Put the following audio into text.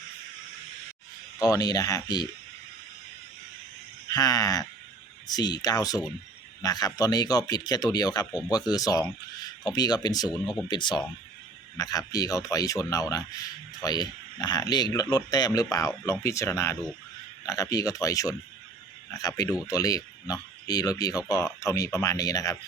ก็นี่นะฮะพี่ 5490นะครับ ตอนนี้ก็ผิดแค่ตัวเดียวครับผมก็คือ2ของพี่ก็เป็น0ของผมเป็น2นะครับ พี่เขาถอยชนเรานะ ถอยนะฮะเลขลดแต้มหรือเปล่า ลองพิจารณาดูนะครับ พี่ก็ถอยชน นะครับ ไปดูตัวเลขเนาะพี่รถพี่เขาก็เท่านี้ประมาณนี้นะครับ